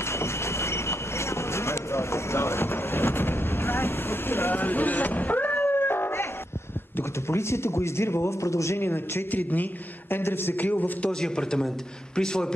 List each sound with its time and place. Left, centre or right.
0.0 s train: left
7.0 s speech: left
8.7 s speech: left
9.3 s a man's voice: left
11.1 s a man's voice: centre